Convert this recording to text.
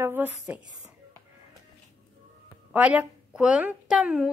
Pra vocês. Olha quanta